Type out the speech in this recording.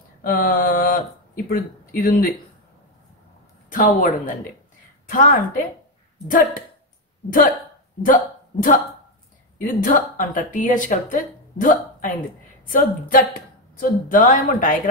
ఇప్పుడు ఇది ఉంది, థ వర్డ్ ఉందండి. థ అంటే that, ధ, ధ, ధ. ఇది ధ అంట, టిహెచ్ కలిపితే ధ అయింది. So that. So the ఏమో.